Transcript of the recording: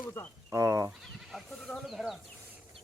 ও। আর ছোটটা হলো ভেড়া।